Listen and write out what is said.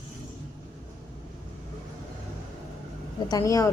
தனியாக ஒரு.